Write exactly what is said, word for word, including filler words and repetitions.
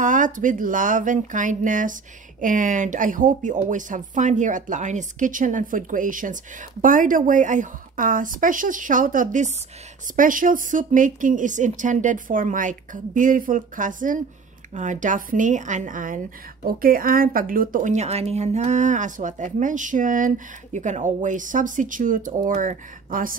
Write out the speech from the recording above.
With love and kindness. And I hope you always have fun here at Laarni's Kitchen and Food Creations. By the way, I uh, special shout out, this special soup making is intended for my beautiful cousin, uh, Daphne An An. Okay, An, pagluto niya anihan ha, as what I've mentioned, you can always substitute or uh,